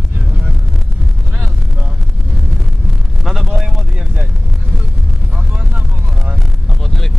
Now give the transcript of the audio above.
Нормально. Понравилось? Да. Надо было ему две взять. А то одна была. Ага. А вот мы.